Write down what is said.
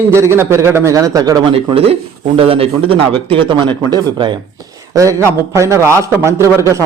జరిగినా పెరగడమే కానీ తగ్గడం అనేటువంటిది ఉండదు అనేటువంటిది నా వ్యక్తిగతమైనటువంటి అభిప్రాయం. అదేవిధంగా 30న రాష్ట్ర మంత్రివర్గ.